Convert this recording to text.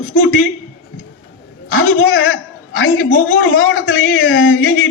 Scooty, அதுபோக அங்கே ஒவ்வொரு மாவட்டத்திலையும் இயங்கி.